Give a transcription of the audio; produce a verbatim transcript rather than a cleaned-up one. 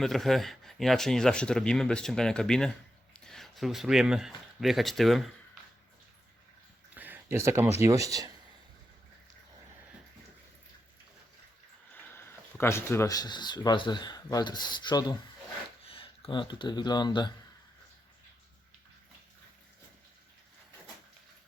Trochę inaczej niż zawsze to robimy, bez ściągania kabiny. Spróbujemy wyjechać tyłem. Jest taka możliwość. Pokażę tu wasz Walter, Walter z przodu. Jak ona tutaj wygląda.